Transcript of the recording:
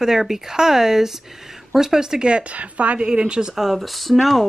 There because we're supposed to get 5 to 8 inches of snow.